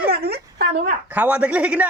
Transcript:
ଖାওয়া দেখলে হিকিনা।